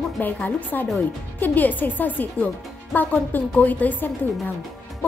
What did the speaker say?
Một bé gái lúc ra đời, thiên địa xảy ra dị tượng, bà còn từng cố ý tới xem thử nàng.